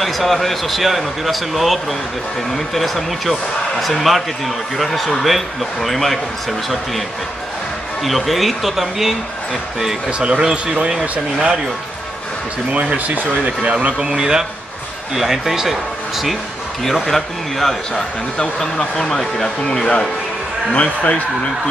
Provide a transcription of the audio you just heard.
Analizar las redes sociales, no quiero hacer lo otro, no me interesa mucho hacer marketing, lo que quiero es resolver los problemas de servicio al cliente. Y lo que he visto también, que salió a reducir hoy en el seminario, que hicimos un ejercicio hoy de crear una comunidad, y la gente dice: "Sí, quiero crear comunidades". O sea, la gente está buscando una forma de crear comunidades, no en Facebook, no en Twitter.